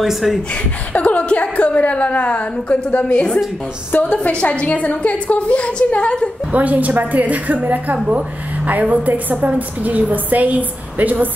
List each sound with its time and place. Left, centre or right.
0.0 s speech: centre
0.9 s a woman's voice: left
6.5 s a woman's voice: right